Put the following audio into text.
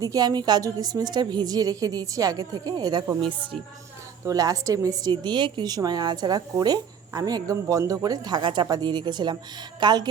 এদিকে আমি কাজু কিশমিশটা ভিজিয়ে রেখে দিয়েছি আগে থেকে। এ দেখো মিশ্রি, তো লাস্টে মিশ্রি দিয়ে কিছু সময় নাড়াচাড়া করে আমি একদম বন্ধ করে ঢাকা চাপা দিয়ে রেখেছিলাম। কালকে।